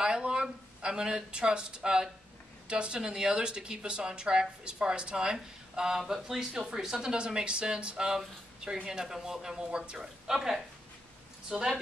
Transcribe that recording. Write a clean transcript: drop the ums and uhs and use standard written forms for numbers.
Dialogue. I'm going to trust Dustin and the others to keep us on track as far as time. But please feel free. If something doesn't make sense, throw your hand up and we'll work through it. Okay. So that